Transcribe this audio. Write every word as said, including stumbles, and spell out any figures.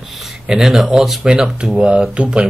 And then the odds went up to uh, two point.